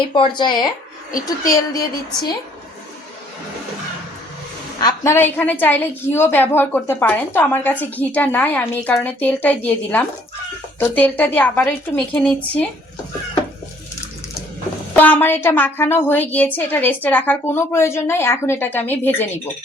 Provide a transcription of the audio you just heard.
এই পর্যায়ে একটু তেল দিয়ে দিচ্ছি। আপনারা এখানে চাইলে ঘিও ব্যবহার করতে পারেন, তো আমার কাছে ঘিটা নাই, আমি এই কারণে তেলটাই দিয়ে দিলাম। তো তেলটা দিয়ে আবারও একটু মেখে নিচ্ছি। তো আমার এটা মাখানো হয়ে গিয়েছে, এটা রেস্টে রাখার কোনো প্রয়োজন নাই। এখন এটাকে আমি ভেজে নিব।